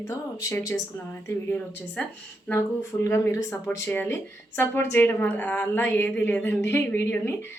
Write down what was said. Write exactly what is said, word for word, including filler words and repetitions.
Share చేసుకుందామని అయితే వీడియోలో వచ్చేసా. నాకు ఫుల్గా మీరు సపోర్ట్ చేయాలి. సపోర్ట్ చేయడం వల్ల ఏది లేదండి వీడియోని.